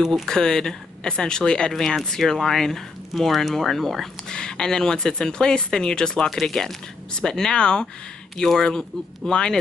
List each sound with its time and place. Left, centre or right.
0.0 s speech: centre
0.3 s speech: centre
1.7 s speech: centre
4.3 s speech: centre
8.4 s speech: centre
9.3 s speech: centre